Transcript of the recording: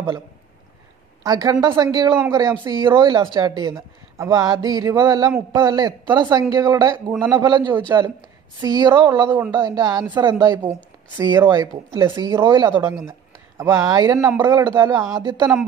ഫലം. അഖണ്ഡ സംഖ്യകൾ നമുക്കറിയാം സീറോയിലാണ് സ്റ്റാർട്ട് ചെയ്യുന്നത്. അപ്പോൾ ആദ്യം 20 അല്ല 30 അല്ല എത്ര സംഖ്യകളുടെ ഗുണനഫലം ചോദിച്ചാലും സീറോ ഉള്ളത് കൊണ്ട് അതിന്റെ ആൻസർ എന്തായി പോവും? സീറോ ആയി പോവും അല്ലേ? സീറോയിലാണ് തുടങ്ങുന്നത്. അപ്പോൾ 1000 നമ്പറുകൾ എടുത്താലും ആദ്യത്തെ നമ്പർ.